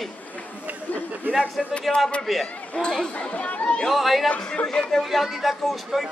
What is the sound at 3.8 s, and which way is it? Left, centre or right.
Speech, centre.